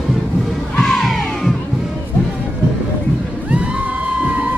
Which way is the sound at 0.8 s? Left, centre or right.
Centre.